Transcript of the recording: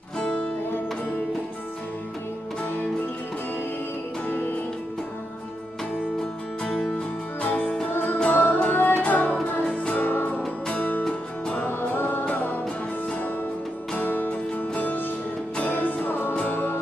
Let me be singing when the evening comes. Bless the Lord, oh my soul, oh my soul. Worship His holy.